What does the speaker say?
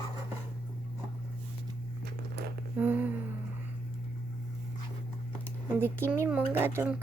느낌이 뭔가 좀.